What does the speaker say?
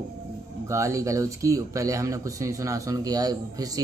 गाली गलौज की। पहले हमने कुछ नहीं सुना, सुन के आए, फिर।